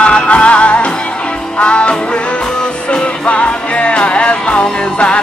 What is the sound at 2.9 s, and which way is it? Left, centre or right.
Music, left.